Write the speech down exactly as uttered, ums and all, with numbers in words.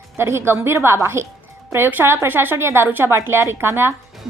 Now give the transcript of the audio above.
तर ही गंभीर बाब आहे. प्रयोगशाळा प्रशासन या दारूच्या बाटल्या रिकाम्या.